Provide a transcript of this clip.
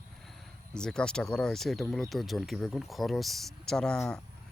যে কাজটা করা হয়েছে এটা মূলত জনকি বেগুন খরচ চারা।